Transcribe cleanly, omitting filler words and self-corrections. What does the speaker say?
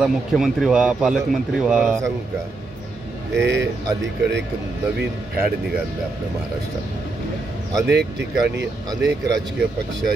मुख्यमंत्री व्हा, पालकमंत्री व्हा. सांगू का, हे अलीकडे एक नवीन फॅड निघालं आपल्या महाराष्ट्रात. अनेक ठिकाणी अनेक राजकीय पक्ष.